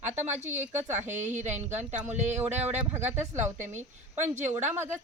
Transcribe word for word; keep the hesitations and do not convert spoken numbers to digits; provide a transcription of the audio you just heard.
आता माझी एकच आहे ही रेनगन, त्यामुळे एवढ्या एवढ्या भागातच लावते मी. पण जेवढा माझा